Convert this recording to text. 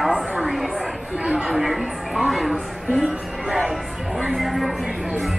All times, keeping hands, arms, feet, legs, and other appendages.